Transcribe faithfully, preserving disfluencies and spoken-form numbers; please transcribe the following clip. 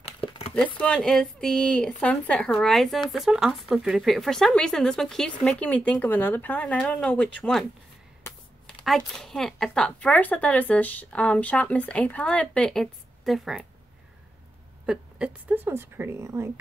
This one is the Sunset Horizons. This one also looked really pretty. For some reason, this one keeps making me think of another palette, and I don't know which one. I can't. I thought first I thought it was a sh um, Shop Miss A palette, but it's different. But it's this one's pretty. Like,